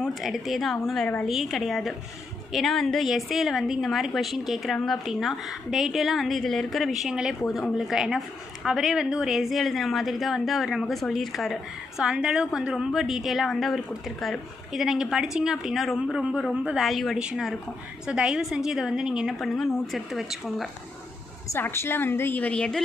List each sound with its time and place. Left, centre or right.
0.0 s a woman's voice: centre
19.3 s a woman's voice: centre
21.5 s a woman's voice: left
22.5 s a woman's voice: centre